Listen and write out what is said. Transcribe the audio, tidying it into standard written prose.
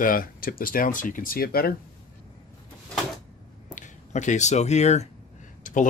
Tip this down so you can see it better. Okay, so here, to pull